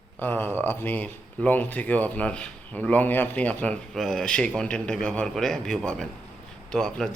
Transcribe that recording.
আপনি লং থেকেও আপনার লংয়ে আপনি আপনার সেই কন্টেন্টটা ব্যবহার করে ভিউ পাবেন। তো আপনার।